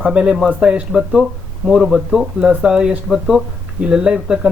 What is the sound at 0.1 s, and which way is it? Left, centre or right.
Speech, centre.